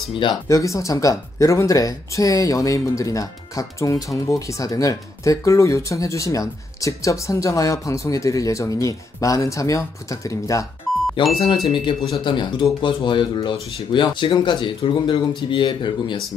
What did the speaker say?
여기서 잠깐, 여러분들의 최애 연예인분들이나 각종 정보 기사 등을 댓글로 요청해주시면 직접 선정하여 방송해드릴 예정이니 많은 참여 부탁드립니다. 영상을 재밌게 보셨다면 구독과 좋아요 눌러주시고요. 지금까지 돌곰별곰TV의 별곰이었습니다.